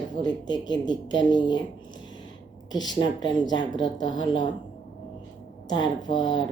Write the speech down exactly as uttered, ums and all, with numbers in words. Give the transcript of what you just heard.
পুরী থেকে দীক্ষা নিয়ে কৃষ্ণপ্রেম জাগ্রত হলো। তারপর।